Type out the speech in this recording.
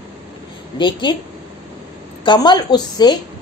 लेकिन कमल उससे।